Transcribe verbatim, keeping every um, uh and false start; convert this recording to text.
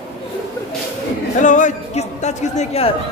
Hello, ओए, किस touch किसने किया?